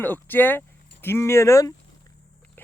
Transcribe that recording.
억제, 뒷면은.